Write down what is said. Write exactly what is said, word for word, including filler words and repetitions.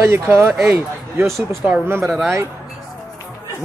You, cuz. Hey, you're a superstar. Remember that, all right?